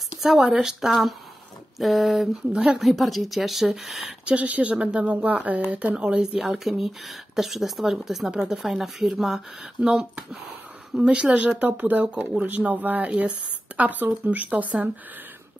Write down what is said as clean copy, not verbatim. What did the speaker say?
Cała reszta no jak najbardziej cieszy. Cieszę się, że będę mogła ten olej z The Alchemy też przetestować, bo to jest naprawdę fajna firma. No, myślę, że to pudełko urodzinowe jest absolutnym sztosem.